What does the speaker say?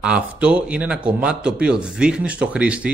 Αυτό είναι ένα κομμάτι το οποίο δείχνει στο χρήστη.